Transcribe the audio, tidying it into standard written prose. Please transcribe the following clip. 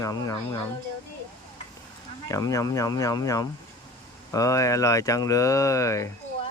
งำงำงำ เร็วๆดิ ยำยำยำยำยำเอ้ยอร่อยจังเลย กลัว